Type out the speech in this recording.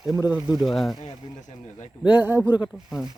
এমনি তো দুটো, হ্যাঁ। হ্যাঁ, বিন্দাস এমনি যাই। উপরে কাটো, হ্যাঁ।